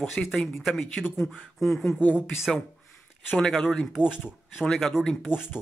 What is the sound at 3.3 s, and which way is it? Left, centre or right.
Speech, centre.